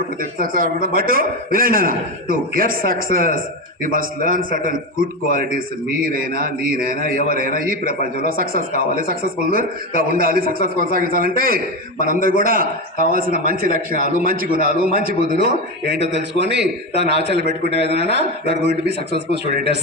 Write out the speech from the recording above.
ప్రతి సక్సెస్ అనుకుంటాం. బట్ వినండి, to get success, we must learn certain good qualities. మీరైనా, నేనైనా, ఎవరైనా ఈ ప్రపంచంలో సక్సెస్ కావాలి, సక్సెస్ఫుల్గా ఉండాలి, సక్సెస్ కొనసాగించాలంటే మనందరూ కూడా కావాల్సిన మంచి లక్షణాలు, మంచి గుణాలు, మంచి బుద్ధులు ఏంటో తెలుసుకొని దాన్ని ఆచరణ పెట్టుకుంటే ఏదైనా, you are going to be successful student.